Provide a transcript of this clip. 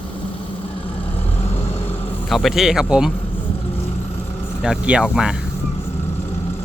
เข้าไปเท่ครับผม เดี๋ยวเกียร์ออกมา